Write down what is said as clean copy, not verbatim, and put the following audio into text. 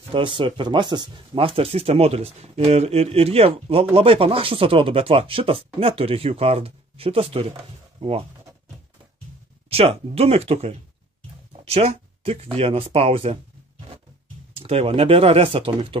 Tas pirmasis Master System modulis. Ir jie labai panašūs atrodo, bet va, šitas neturi HuCard, šitas turi. Va. Čia du mygtukai. Čia tik vienas pauzė. Tai va, nebėra reseto mygtuko.